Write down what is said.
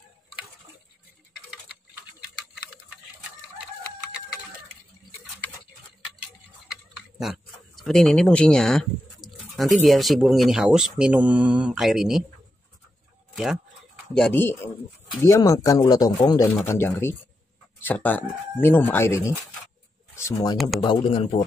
Nah, seperti ini fungsinya. Nanti biar si burung ini haus, minum air ini ya. Jadi dia makan ulat tongkong dan makan jangkrik serta minum air ini, semuanya berbau dengan pur.